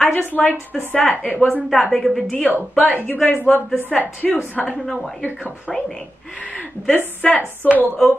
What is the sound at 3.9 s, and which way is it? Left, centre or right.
A woman's voice, centre.